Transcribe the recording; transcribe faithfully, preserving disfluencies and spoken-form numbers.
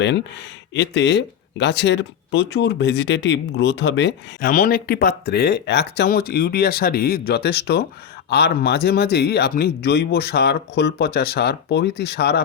এতে গাছের প্রচুর ভেজিটেটিভ গ্রোথ হবে। এমন একটি পাত্রে এক চামচ ইউরিয়া সারই যথেষ্ট। আর মাঝে মাঝেই আপনি জৈব সার, খোল পচা সার প্রভৃতি সার।